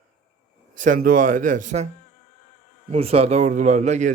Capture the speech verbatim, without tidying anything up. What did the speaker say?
Sen dua edersen Musa da ordularla gelir.